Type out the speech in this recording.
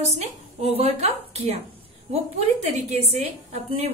उसने ओवरकम किया। वो पूरी तरीके से अपने।